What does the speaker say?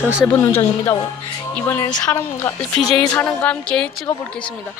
세븐 훈장입니다. 이번엔 사람과 BJ 사람과 함께 찍어보겠습니다.